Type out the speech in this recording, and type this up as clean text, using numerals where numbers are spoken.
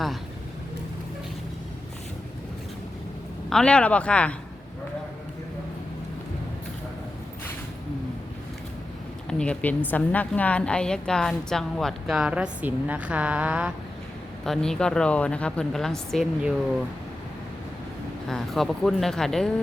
เอาแล้วล่ะบอกค่ะ อันนี้ก็เป็นสำนักงานอัยการจังหวัดกาฬสินธุ์นะคะ ตอนนี้ก็รอนะคะ เพิ่นกำลังเซ็นอยู่ ค่ะ ขอบพระคุณนะคะเด้อ